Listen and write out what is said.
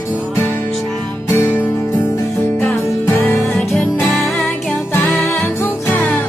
บอบช้ำ กลับมาเถิดนาแก้วตาของข้า